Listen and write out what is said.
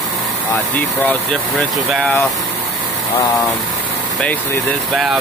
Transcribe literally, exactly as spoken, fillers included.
Uh, defrost differential valve. Um, basically, this valve.